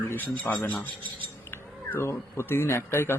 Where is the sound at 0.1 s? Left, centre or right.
Left.